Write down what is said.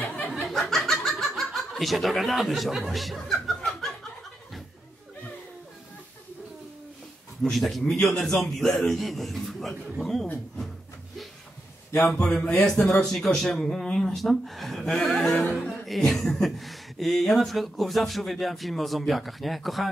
I się dogadamy, ziomuś. Musi taki milioner zombie. Ja wam powiem, ja jestem rocznik 8, tam. I ja na przykład zawsze uwielbiałem filmy o zombiakach, nie? Kochałem.